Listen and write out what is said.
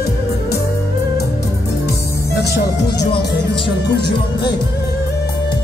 ܢܚܫܐ ܠܟܠ ܓܘܢܩ̈ܐ، ܢܚܫܐ ܠܟܠ ܓܘܢܩ̈ܐ.